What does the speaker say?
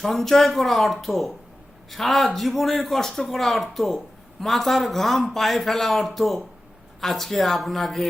সঞ্চয় করা অর্থ, সারা জীবনের কষ্ট করা অর্থ, মাথার ঘাম পায়ে ফেলা অর্থ আজকে আপনাকে।